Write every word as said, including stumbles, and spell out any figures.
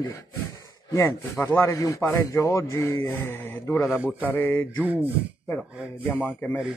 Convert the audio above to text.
Niente, parlare di un pareggio oggi è dura da buttare giù, però eh, diamo anche merito.